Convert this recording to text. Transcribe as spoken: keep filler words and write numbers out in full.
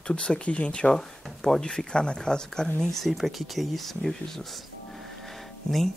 Tudo isso aqui, gente, ó, pode ficar na casa. Cara, nem sei pra que que é isso, meu Jesus. Nem